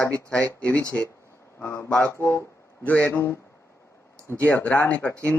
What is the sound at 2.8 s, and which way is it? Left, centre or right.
Speech, centre.